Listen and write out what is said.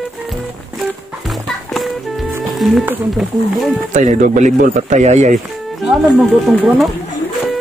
Inito kong kubo. Patay na dog balibol, patay ayay. Ano mo gutong ko no?